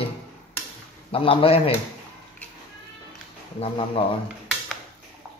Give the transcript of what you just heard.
5 năm đấy em thì 5 năm rồi.